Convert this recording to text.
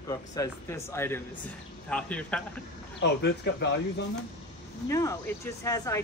Book says this item is valued at. Oh, that's got values on them? No, it just has.